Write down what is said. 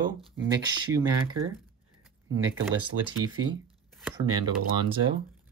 Mick Schumacher, Nicholas Latifi, Fernando Alonso,